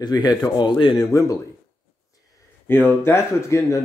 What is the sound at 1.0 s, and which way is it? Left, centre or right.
Speech, left.